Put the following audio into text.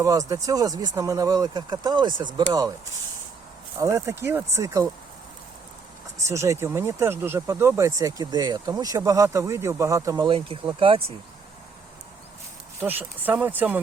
Вас до цього, звісно, ми на великах каталися, збирали. Але такий от цикл сюжетів мені теж дуже подобається як ідея, тому що багато видів, багато маленьких локацій. Тож саме в цьому